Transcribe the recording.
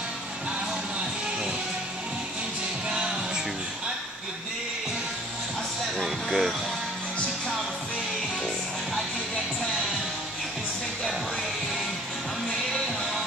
1, 2, 3, good. 4.